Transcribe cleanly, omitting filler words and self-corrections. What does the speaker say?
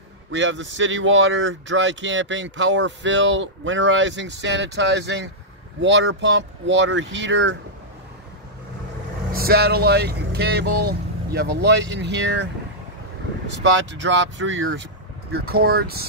We have the city water, dry camping, power fill, winterizing, sanitizing, water pump, water heater, satellite and cable. You have a light in here, spot to drop through your cords.